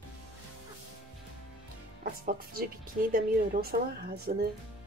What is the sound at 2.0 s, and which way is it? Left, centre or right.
Speech, right.